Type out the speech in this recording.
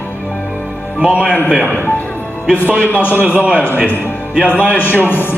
Моменти відстоюють нашу незалежність. Я знаю, що в